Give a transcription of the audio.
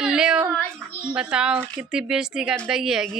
ले बताओ कितनी बेइज्जती कर दी हैगी।